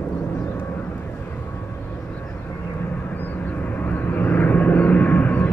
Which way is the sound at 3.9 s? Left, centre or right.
Left.